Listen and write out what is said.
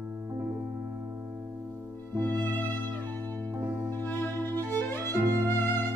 (no speech)